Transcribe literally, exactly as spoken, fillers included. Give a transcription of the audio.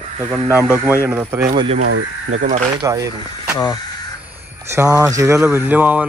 ഇതൊക്കെ നാംഡോക്കുമായി ആണ്. അത്രയും വലിയ മാവ്, ഇതൊക്കെ നിറയെ കായായിരുന്നു. ആ ഷാ ശരിയല്ല, വലിയ മാവല്ല.